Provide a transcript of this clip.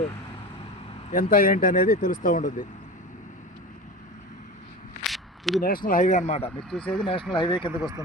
ఎంత ఏంటి అనేది తెలుస్తూ ఉంటుంది. ఇది నేషనల్ హైవే అన్నమాట. మీరు చూసేది నేషనల్ హైవే కిందకు వస్తుంది.